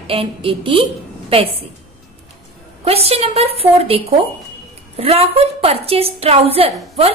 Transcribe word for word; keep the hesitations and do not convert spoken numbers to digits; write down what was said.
and eighty paise. Question number four देखो, Rahul purchase trouser worth.